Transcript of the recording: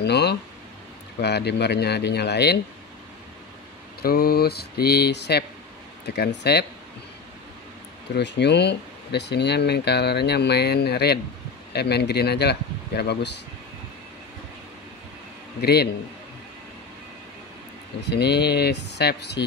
0. Coba dimmernya dinyalain, terus di save, tekan save, terus new. Di sininya main colornya main red, main green aja lah biar bagus, green. Di sini save.